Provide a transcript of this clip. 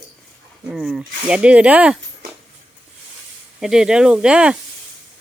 อย่าดื้อเด้อ อย่าดื้อเด้อลูกเด้อ